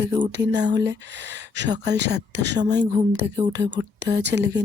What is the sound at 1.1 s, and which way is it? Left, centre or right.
Speech, right.